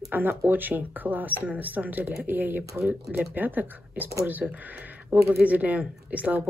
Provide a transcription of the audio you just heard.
Она очень классная, на самом деле. Я ее для пяток использую. Вы бы видели, и слава богу,